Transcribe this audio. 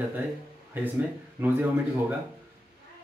जाता है इसमें, नोजिया वोमिटिंग होगा।